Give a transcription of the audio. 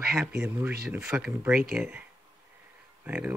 Happy the movers didn't fucking break it. I had to